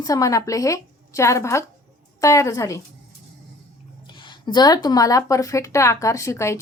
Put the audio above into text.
समान आपले हे चार भाग तयार झाले. जर तुम्हाला परफेक्ट आकार शिकायचे.